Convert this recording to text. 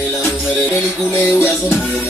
La mujer peliculeo ya son.